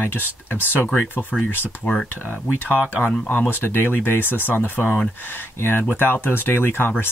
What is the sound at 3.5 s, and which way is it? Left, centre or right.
Speech, left.